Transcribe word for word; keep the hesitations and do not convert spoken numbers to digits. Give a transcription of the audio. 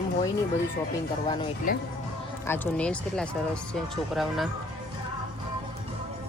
હોય નહીં બધું શોપિંગ કરવાનું એટલે. આ જો નેલ્સ કેટલા સરસ છે છોકરાઓના.